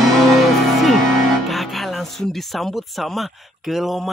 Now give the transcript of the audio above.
Amazing. Kakak langsung disambut sama.